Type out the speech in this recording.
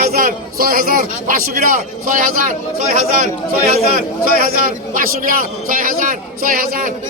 6500 গ্রাম, 6000, 6000, 6000, 6500 গ্রাম, 6000, 6000।